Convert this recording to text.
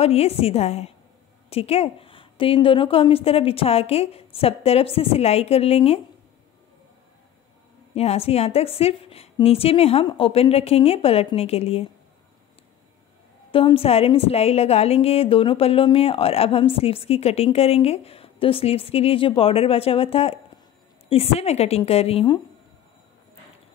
और ये सीधा है, ठीक है। तो इन दोनों को हम इस तरह बिछा के सब तरफ से सिलाई कर लेंगे, यहाँ से यहाँ तक। सिर्फ नीचे में हम ओपन रखेंगे पलटने के लिए। तो हम सारे में सिलाई लगा लेंगे दोनों पल्लों में। और अब हम स्लीव्स की कटिंग करेंगे। तो स्लीव्स के लिए जो बॉर्डर बचा हुआ था इससे मैं कटिंग कर रही हूँ।